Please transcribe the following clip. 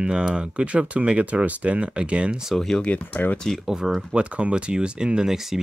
Good job to Megatorus then again, so he'll get priority over what combo to use in the next CB.